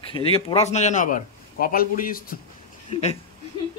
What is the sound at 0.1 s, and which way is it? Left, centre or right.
A man's voice, centre.